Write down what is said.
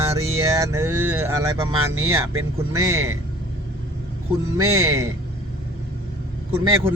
เรียนอะไรประมาณนี้เป็นคุณแม่ คุณแม่ คุณแม่คน